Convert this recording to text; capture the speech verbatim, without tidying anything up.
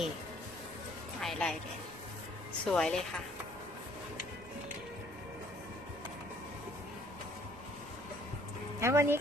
I like it. สวยเลยค่ะ แล้ววันนี้